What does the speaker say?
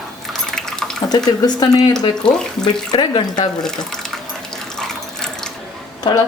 ಮತ್ತು ತಿರುಗಿಸ್ತಾನೇ ಇರಬೇಕು, ಬಿಟ್ಟರೆ ಗಂಟಾಗ್ಬಿಡುತ್ತೆ. ತಳ.